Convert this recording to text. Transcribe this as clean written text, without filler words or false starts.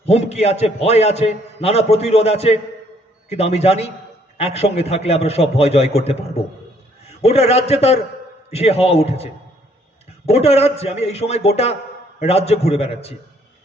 হুমকি আছে, ভয় আছে, নানা প্রতিরোধ আছে, কিন্তু আমি জানি একসঙ্গে থাকলে আমরা সব ভয় জয় করতে পারবো। গোটা রাজ্যে তার সে হাওয়া উঠেছে, গোটা রাজ্যে। আমি এই সময় গোটা রাজ্য ঘুরে বেড়াচ্ছি।